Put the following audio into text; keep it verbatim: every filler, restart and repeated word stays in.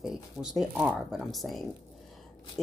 Fake, which they are, but I'm saying.